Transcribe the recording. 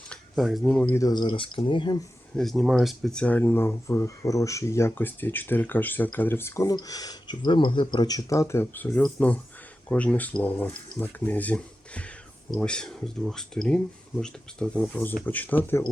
Так, зніму відео зараз книги. Знімаю спеціально в хорошій якості 4К 60 кадрів в секунду, щоб ви могли прочитати абсолютно кожне слово на книзі. Ось з двох сторін. Можете поставити на паузу, почитати.